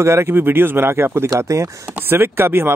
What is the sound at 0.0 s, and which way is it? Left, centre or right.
Speech, right.